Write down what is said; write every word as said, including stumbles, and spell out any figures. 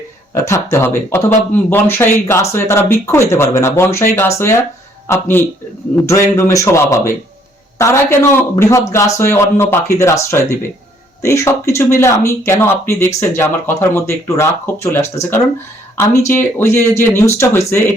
থাকতে হবে, অথবা বনসাই গাছ হয়ে তারা বৃক্ষ হইতে পারবে না। বনসাই গাছ হয়ে আপনি ড্রয়িং রুমে শোভা পাবে, তারা কেন বৃহৎ গাছ হয়ে অন্য পাখিদের আশ্রয় দিবে? তো এই সব কিছু মিলে আমি কেন আপনি দেখছেন যে আমার কথার মধ্যে একটু রাগ খুব চলে আসতেছে, কারণ আমি যে ওই যে যে নিউজটা হয়েছে।